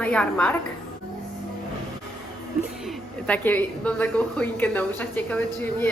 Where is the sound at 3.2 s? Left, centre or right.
Centre.